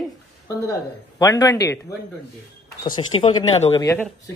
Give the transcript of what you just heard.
15 का है। 128। 128। तो 64 कितने का दोगे भैया फिर?